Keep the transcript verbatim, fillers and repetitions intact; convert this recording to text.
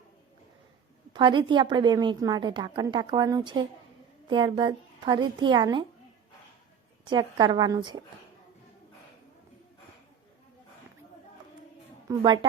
ફરીથી આપણે બે મિનિટ માટે ઢાંકણ ઢાંકવાનું છે. ત્યારબાદ ફરીથી આને ચેક કરવાનું છે. બટા.